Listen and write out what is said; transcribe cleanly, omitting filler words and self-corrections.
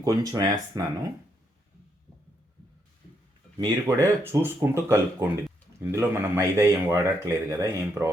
కొంచెం వేస్తున్నాను. మీరు కూడా చూసుకుంటూ కలుపుకోండి. ఇందులో మనం మైదా ఏం వాడట్లేదు కదా, ఏం ప్రాబ్లం.